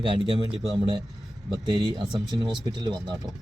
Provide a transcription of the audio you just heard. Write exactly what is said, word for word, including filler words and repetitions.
കാണിക്കാൻ വേണ്ടി ഇപ്പോൾ നമ്മുടെ ബത്തേരി അസംഷൻ ഹോസ്പിറ്റലിൽ വന്നാട്ടോ.